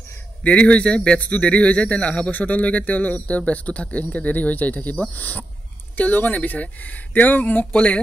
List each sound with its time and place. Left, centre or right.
0.4 s a man's voice: left